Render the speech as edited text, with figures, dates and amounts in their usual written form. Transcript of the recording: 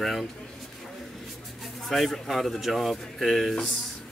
Around. Favorite part of the job is